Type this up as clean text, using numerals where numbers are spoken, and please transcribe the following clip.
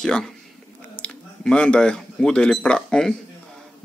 Aqui, ó. Muda ele para on.